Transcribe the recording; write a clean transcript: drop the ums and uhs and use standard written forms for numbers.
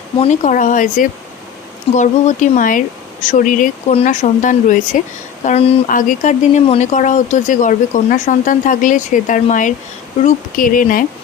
মনে করা হয় যে গর্ভবতী মায়ের শরীরে কন্যা সন্তান রয়েছে, কারণ আগেকার দিনে মনে করা হতো যে গর্ভে কন্যা সন্তান থাকলে সে তার মায়ের রূপ কেড়ে নেয়।